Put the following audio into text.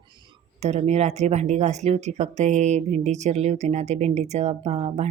तर मी रात्री भांडी घासली होती, फक्त हे भेंडी चिरली होती ना, ते भेंडीचं भांडं.